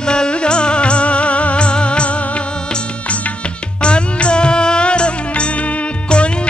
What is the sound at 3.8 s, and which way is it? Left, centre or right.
Music, left.